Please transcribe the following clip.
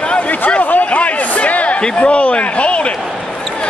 Get your hook. Nice. Yeah. Keep rolling. Hold it.